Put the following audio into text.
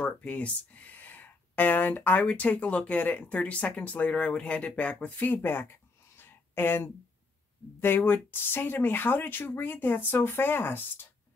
Piece. And I would take a look at it, and 30 seconds later, I would hand it back with feedback. And they would say to me, "How did you read that so fast?"